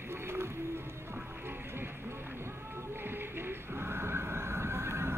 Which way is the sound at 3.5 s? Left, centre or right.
Right.